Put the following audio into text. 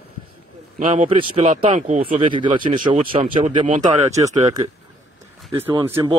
Noi am oprit și pe la tancul sovietic de la Cinișăuți și am cerut demontarea acestuia, că este un simbol.